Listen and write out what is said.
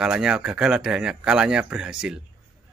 Kalanya gagal, adanya kalanya berhasil.